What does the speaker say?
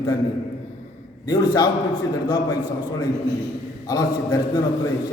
జీవితాన్ని దేవుడు సేవ పిలిచి దాదాపు 5 సంవత్సరాలు అయిపోయింది. అలా దర్శనాలు వస్తున్నాయి.